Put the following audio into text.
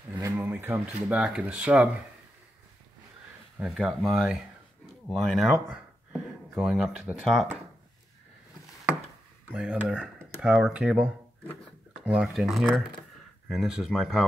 And then when we come to the back of the sub, I've got my line out going up to the top, my other power cable locked in here, and this is my power.